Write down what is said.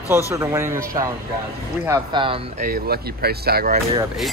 Closer to winning this challenge, guys. We have found a lucky price tag right here of